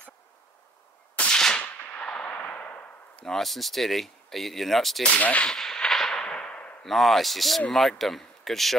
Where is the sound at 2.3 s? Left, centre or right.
Left.